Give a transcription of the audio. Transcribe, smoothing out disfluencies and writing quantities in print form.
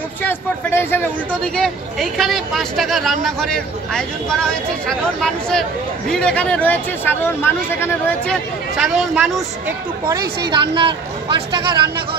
Rupsa sport ফেডারেশনের উল্টো দিকে এইখানে 5 টাকার রান্নাঘরের আয়োজন করা হয়েছে। সাধারণ মানুষের ভিড় এখানে রয়েছে, সাধারণ মানুষ এখানে রয়েছে। সাধারণ মানুষ একটু পরেই সেই রান্নার 5 টাকা রান্নাঘর।